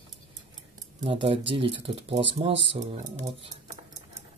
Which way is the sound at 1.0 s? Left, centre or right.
Right.